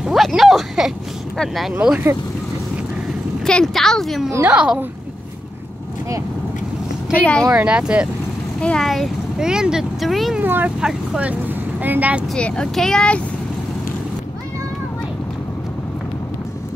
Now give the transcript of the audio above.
What? No! Not 9 more. 10,000 more. No. Okay. 3 more and that's it. Hey guys, we're gonna do 3 more parkour and that's it. Okay guys? Wait, no, wait.